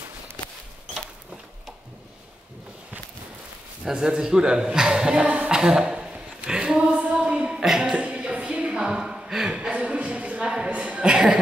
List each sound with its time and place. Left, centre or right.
3.8 s a man's voice: centre
5.5 s a sound: centre
7.6 s a man's voice: centre
8.0 s speech: right